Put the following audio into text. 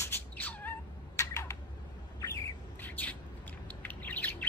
(no speech)